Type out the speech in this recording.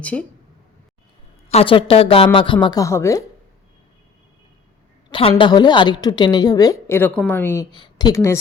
আচারটা গা মাখা মাখা হবে, ঠান্ডা হলে আরেকটু টেনে যাবে, এরকম আমি থিকনেস।